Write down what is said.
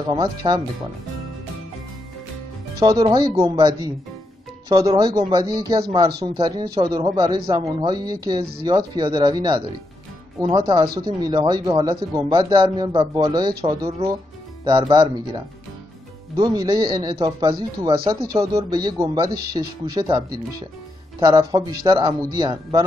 ضخامت کم می‌کنه. چادرهای گنبدی. چادرهای گنبدی یکی از مرسومترین چادرها برای زمانهایی که زیاد پیاده روی ندارید. اونها توسط میله هایی به حالت گنبد در میان و بالای چادر رو در بر می‌گیرن. دو میله انعطاف پذیر تو وسط چادر به یه گنبد شش گوشه تبدیل می‌شه. طرفها بیشتر عمودی هن.